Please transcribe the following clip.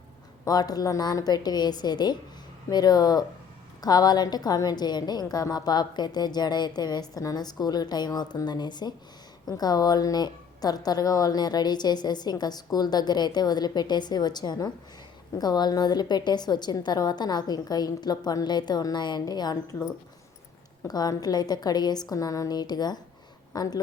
వాటర్లో నానబెట్టి వేసేది. మీరు కావాలంటే కామెంట్ చేయండి. ఇంకా మా పాపకైతే జడ అయితే వేస్తున్నాను, స్కూల్కి టైం అవుతుందనేసి. ఇంకా వాళ్ళని త్వర త్వరగా వాళ్ళని రెడీ చేసేసి ఇంకా స్కూల్ దగ్గర అయితే వదిలిపెట్టేసి వచ్చాను. ఇంకా వాళ్ళని వదిలిపెట్టేసి వచ్చిన తర్వాత నాకు ఇంకా ఇంట్లో పనులు అయితే ఉన్నాయండి. అంట్లు, ఇంకా అంట్లు అయితే కడిగేసుకున్నాను నీట్గా. అంట్లు.